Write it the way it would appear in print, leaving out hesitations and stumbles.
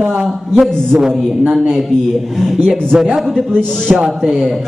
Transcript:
Як зорі на небі, як зоря буде блищати.